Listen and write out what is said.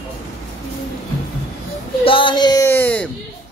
Tahim.